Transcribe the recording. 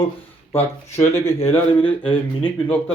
Bak şöyle bir helal bir minik bir nokta.